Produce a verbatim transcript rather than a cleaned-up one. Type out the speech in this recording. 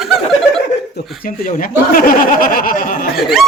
तो सेम तुझ्या.